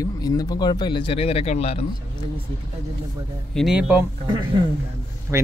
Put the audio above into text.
ഇന്നിപ്പം കുഴപ്പമില്ല, ചെറിയ തിരക്കുള്ളായിരുന്നു. ഇനിയിപ്പം.